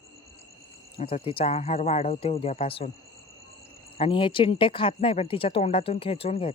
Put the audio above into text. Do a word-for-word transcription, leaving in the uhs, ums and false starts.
आता तिचा आहार वाढवते उद्यापासून. आणि हे चिंटे खात नाही, पण तिच्या तोंडातून खेचून घेत.